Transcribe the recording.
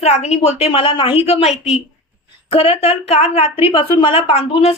रागिणी बोलते, मला नाही ग माहिती, खरं तर काल रात्रीपासून मला बांधूनच.